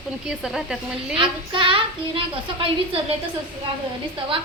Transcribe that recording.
पण केस राहत्यात म्हणले. अगं का की नाही का सकाळी विचारलंय तसंच अगं नुसतं.